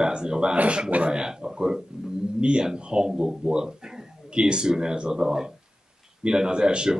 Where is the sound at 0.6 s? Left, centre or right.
Right.